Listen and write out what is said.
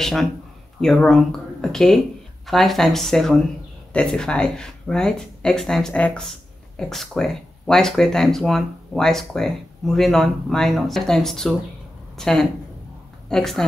You're wrong, okay? 5 times 7, 35, right? X times x, x square. Y square times 1, y square. Moving on, minus 5 times 2, 10. X times